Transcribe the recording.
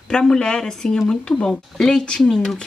Pra mulher, assim, é muito bom. Leite ninho, que